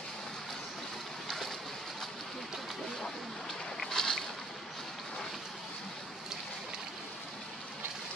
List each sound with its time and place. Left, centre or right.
3.8 s boat: centre